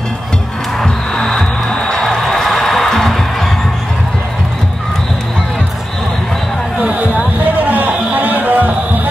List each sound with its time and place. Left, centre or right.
0.7 s music: centre
6.8 s a sound: right
7.7 s music: right